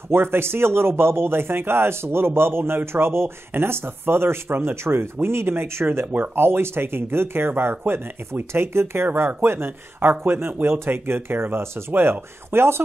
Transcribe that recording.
Or if they see a little bubble, they think, oh, it's a little bubble, no trouble. And that's the furthest from the truth. We need to make sure that we're always taking good care of our equipment. If we take good care of our equipment, our equipment will take good care of us as well. We also